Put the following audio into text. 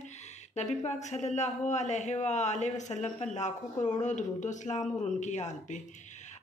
नबी पाक सल्लल्लाहु अलैहि वसल्लम पर लाखों करोड़ों दरूद सलाम और उनकी आल पे।